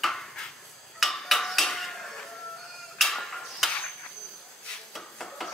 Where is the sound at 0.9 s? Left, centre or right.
Centre.